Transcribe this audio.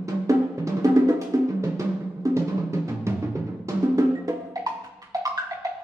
(no speech)